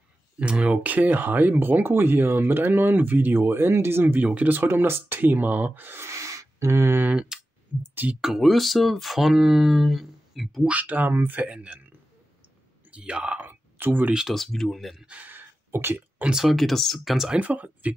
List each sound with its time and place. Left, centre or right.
0.4 s speech: centre
6.0 s a sound: right
7.1 s speech: centre
7.8 s speech: right
8.1 s speech: centre
10.7 s speech: right
11.4 s speech: centre
12.9 s speech: centre
14.1 s speech: centre
15.0 s a sound: right
16.3 s speech: centre
17.3 s speech: right